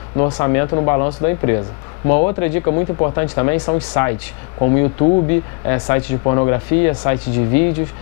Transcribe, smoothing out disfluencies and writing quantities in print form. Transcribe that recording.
no orçamento, no balanço da empresa. Uma outra dica muito importante também são os sites, como o YouTube, site de pornografia, site de vídeos.